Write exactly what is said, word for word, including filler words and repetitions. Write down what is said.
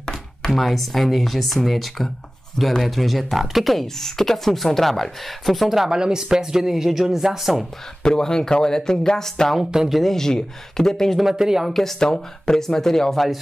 Mais a energia cinética do elétron ejetado. O que que é isso? O que que é a função trabalho? Função trabalho é uma espécie de energia de ionização. Para eu arrancar o elétron, tem que gastar um tanto de energia, que depende do material em questão. Para esse material vale.